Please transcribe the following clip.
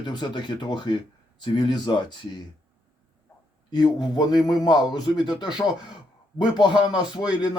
Все-таки трохи цивілізації. І вони ми мало, розумієте, те, що ми погано освоїли.